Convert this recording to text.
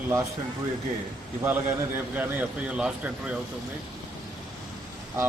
Last ఇంటర్వ్యూకి ఇవాళ కానీ రేపు కానీ FIU last interview అవుతుంది. ఆ.